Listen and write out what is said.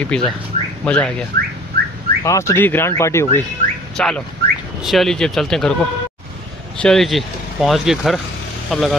Pizza, मज़ा आ गया। आज तो देखिए ग्रैंड पार्टी हो गई। चलो चलिए जी अब चलते हैं घर को। चलिए जी पहुंच गए घर। अब लगा।